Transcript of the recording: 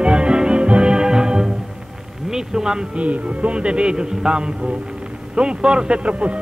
Mi son antigo, son de vegio stampo, son fòrse tròppo.